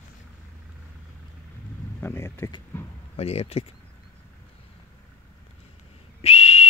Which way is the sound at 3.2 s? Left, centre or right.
Left.